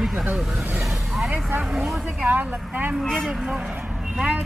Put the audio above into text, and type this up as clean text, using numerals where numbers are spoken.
अरे सर, मुंह से क्या लगता है, मुझे देख लो, मैं।